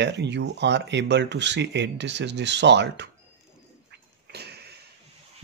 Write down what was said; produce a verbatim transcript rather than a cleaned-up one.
You are able to see it. This is the salt.